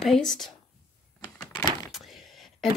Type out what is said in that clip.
Paste. And